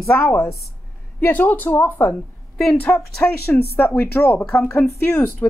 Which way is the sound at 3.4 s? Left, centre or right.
Left.